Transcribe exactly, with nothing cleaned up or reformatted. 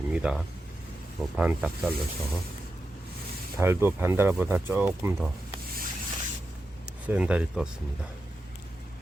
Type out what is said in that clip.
됩니다. 뭐 반 딱 잘라서 달도 반달보다 조금 더 센 달이 떴습니다.